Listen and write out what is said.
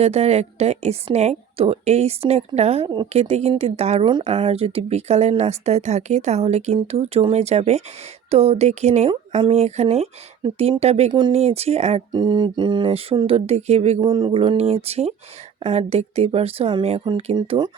মজাদার একটা স্ন্যাক। তো এই স্ন্যাকটা খেতে কিন্তু দারুণ, আর যদি বিকালের নাস্তায় থাকে তাহলে কিন্তু জমে যাবে। তো দেখে নেও, আমি এখানে 3টা বেগুন নিয়েছি আর সুন্দর দেখে বেগুনগুলো নিয়েছি। আর দেখতেই পারছো আমি এখন কিন্তু